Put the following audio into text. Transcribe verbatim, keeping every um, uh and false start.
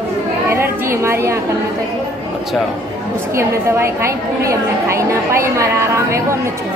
Allergy हमारी यहाँ करना था। अच्छा। उसकी हमने दवाई खाई पूरी, हमने खाई ना पाई, हमारा आराम है वो हमने छोड़।